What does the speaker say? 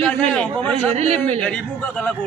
Relief मिले। गरीबों का गला।